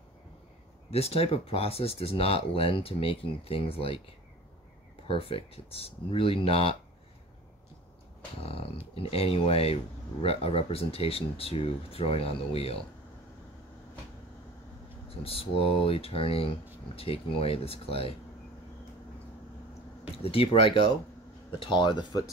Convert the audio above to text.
This type of process does not lend to making things like perfect. It's really not in any way a representation to throwing on the wheel. So I'm slowly turning and taking away this clay. The deeper I go, the taller the foot.